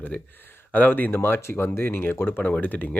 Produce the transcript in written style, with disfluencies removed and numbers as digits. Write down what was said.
அதாவது இந்த மார்ச்சுக்கு வந்து நீங்கள் கொடுப்பனவு எடுத்துட்டீங்க.